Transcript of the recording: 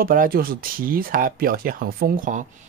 白了就是题材表现很疯狂。